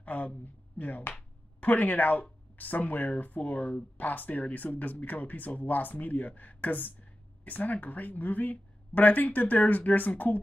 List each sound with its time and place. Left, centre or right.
0.0 s speech: left